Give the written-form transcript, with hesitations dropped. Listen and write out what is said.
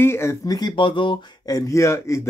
And sneaky puzzle, and here is the